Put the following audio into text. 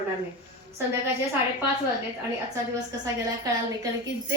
होणार नाही. संध्याकाळचे 5:30 वाजलेत आणि आजचा दिवस कसा गेला कळाला नाही, कारण की जे.